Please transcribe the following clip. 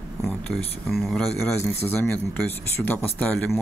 Вот, то есть, ну, разница заметна. То есть сюда поставили.